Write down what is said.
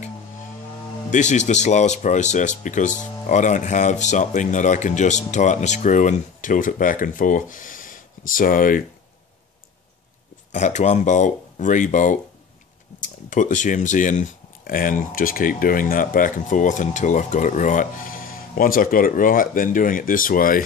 This is the slowest process because I don't have something that I can just tighten a screw and tilt it back and forth. So I have to unbolt, rebolt, put the shims in, and just keep doing that back and forth until I've got it right. Once I've got it right, then doing it this way